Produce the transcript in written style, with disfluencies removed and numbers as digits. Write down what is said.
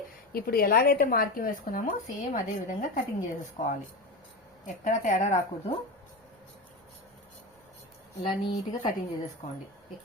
ఇప్పుడు ఎలాగైతే marking వేసుకున్నామో same అదే విధంగా కటింగ్ చేసేసుకోవాలి. ఎక్కడ తేడా రాకూడదు. ఇలా నీట్గా కటింగ్ చేసేసుకోండి.